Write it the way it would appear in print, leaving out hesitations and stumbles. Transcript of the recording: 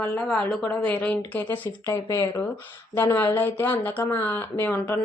వల్ల వాళ్ళు కూడా వేరే ఇంటికి అయితే షిఫ్ట్ అయిపోయారు. దానివల్ల అయితే అందాక మేము ఉంటున్న.